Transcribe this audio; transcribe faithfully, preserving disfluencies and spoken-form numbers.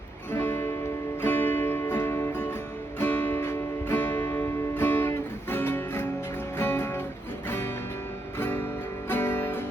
(no speech)